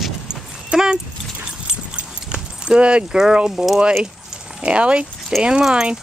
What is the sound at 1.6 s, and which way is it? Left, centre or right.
Keys jangling, right.